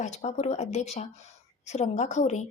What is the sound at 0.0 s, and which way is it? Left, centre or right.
Speech, left.